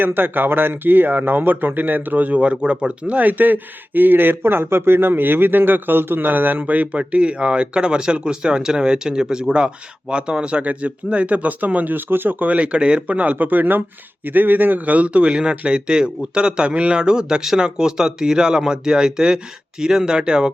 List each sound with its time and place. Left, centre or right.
0.0 s a man's voice: right
2.4 s a man's voice: right
3.2 s a man's voice: right
10.6 s speech: right
12.5 s speech: right
13.3 s a man's voice: right; by 20.5 s centre